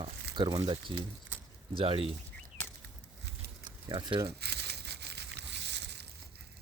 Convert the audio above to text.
करवंदाची जाळी असं.